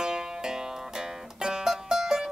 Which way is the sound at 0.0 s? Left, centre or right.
Right.